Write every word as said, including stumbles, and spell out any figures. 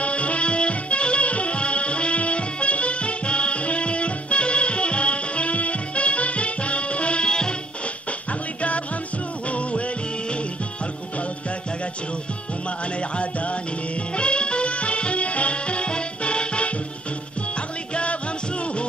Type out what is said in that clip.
Caqligaab hamsuhu weli halkuu qadadka kaga jiro uma aanay cadaanine. Caqligaab hamsuhu.